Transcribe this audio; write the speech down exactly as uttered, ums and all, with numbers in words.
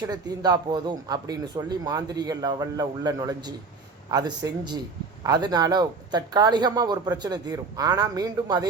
தீந்தா போதும் அப்படின்னு சொல்லி மாந்திரிக லெவலில் உள்ள நுழைஞ்சி அது செஞ்சு அதனால தற்காலிகமாக ஒரு பிரச்சனை தீரும். ஆனால் மீண்டும் அதே.